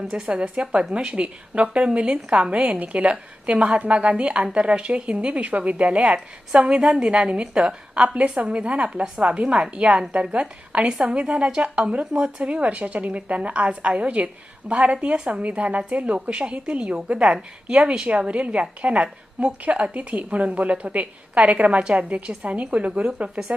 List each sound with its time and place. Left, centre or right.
0.1 s a woman's voice: centre
8.9 s a woman's voice: centre
9.2 s speech: right